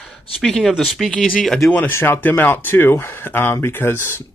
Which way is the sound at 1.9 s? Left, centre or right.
Left.